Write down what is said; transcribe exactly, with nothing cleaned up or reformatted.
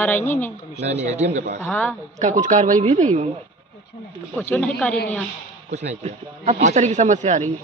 नारायणी में। नहीं नहीं, S D M के पास। हाँ। क्या कुछ कार्रवाई भी नहीं हुई? कुछ नहीं करी। कुछ नहीं किया। अब किस तरह की समस्या आ रही है?